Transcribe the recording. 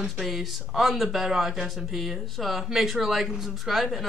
Base on the BedrockSMP. So make sure to like and subscribe, and